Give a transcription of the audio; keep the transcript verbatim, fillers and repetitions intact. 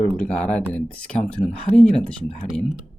우리가 알아야 되는 discount는 할인이라는 뜻입니다. 할인.